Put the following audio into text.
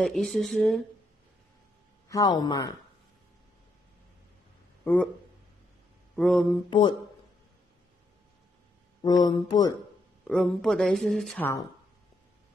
的意思是号码。Rumput，rumput，rumput 的意思是草。